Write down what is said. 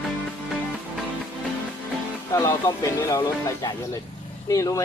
ถ้าเราซ่อมเป็นนี่เราลดรายจ่ายเยอะเลย นี่รู้ไหม